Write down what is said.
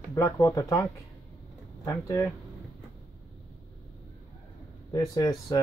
Black water tank, empty. This is